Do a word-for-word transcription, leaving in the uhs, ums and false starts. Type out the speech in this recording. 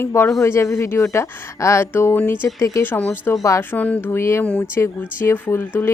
বড় হয়ে যাবে ভিডিওটা। তো নিচের থেকে সমস্ত বাসন ধুয়ে মুছে গুছিয়ে ফুল তুলে।